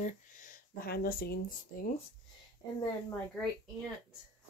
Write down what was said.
Behind the scenes things. And then my great aunt.